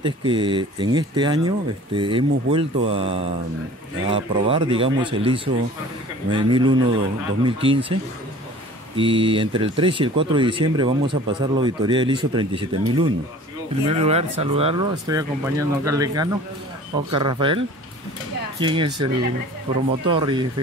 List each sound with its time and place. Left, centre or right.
0.0 s speech: centre
18.6 s speech: centre
20.1 s speech: centre